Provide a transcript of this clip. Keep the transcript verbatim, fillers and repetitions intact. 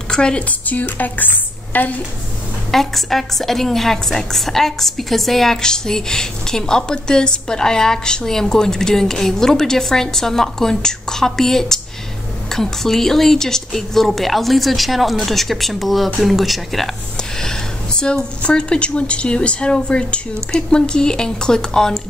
Credits to X X X Editing Hacks X X because they actually came up with this, but I actually am going to be doing a little bit different, so I'm not going to copy it completely, just a little bit. I'll leave their channel in the description below if you want to go check it out. So first, what you want to do is head over to PicMonkey and click on